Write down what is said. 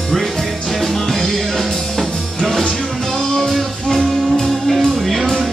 Repeats in my ear. Don't you know, little fool, you.